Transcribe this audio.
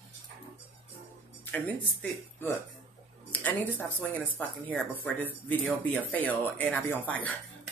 I need to look. I need to stop swinging this fucking hair before this video be a fail and I be on fire.